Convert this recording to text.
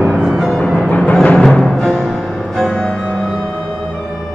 (no speech)